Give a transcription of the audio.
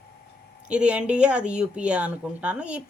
ఇది ఎన్డీఏ, అది యూపీఏ అనుకుంటాను. ఈ